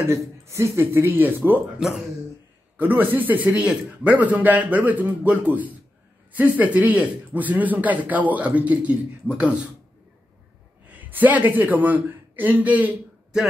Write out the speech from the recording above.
Da 63 years ko? Ka duba 63 years, bar batun Gold Coast. 63 years musulmi sun kasa kawo abin kirki ma kansu. Sai aka ce kamar in dai tana.